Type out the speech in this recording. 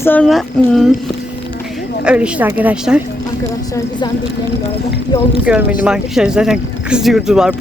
Sonra öyle işte arkadaşlar. Arkadaşlar, Gizem birilerini gördü. Yolumuzu Görmedim arkadaşlar, zaten kız yurdu var.